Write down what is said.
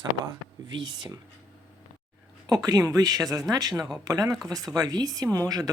8. Окрім вище зазначеного, Поляна Квасова 8 може.